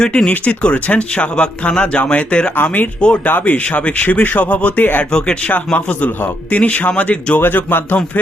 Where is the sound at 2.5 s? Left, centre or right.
Left.